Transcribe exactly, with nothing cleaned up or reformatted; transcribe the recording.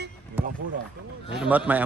mười lăm phút rồi. Thế thì mất mẹ.